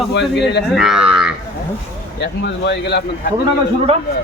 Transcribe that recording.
বয়স গেলে এক মাস বয়স গেলে আপনার ছোটটা।